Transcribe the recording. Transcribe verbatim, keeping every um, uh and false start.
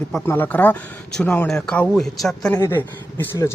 ಇಪ್ಪತ್ನಾಲ್ಕರ ಚುನಾವಣೆಯ ಕಾವು ಹೆಚ್ಚಾಗ್ತಾನೇ ಇದೆ. ಬಿಸಿಲು.